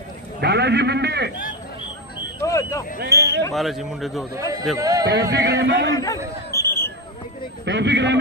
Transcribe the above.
Balaji Munde. Balaji Munde दो दो देखो. तौफिक रहमान, तौफिक रहमान.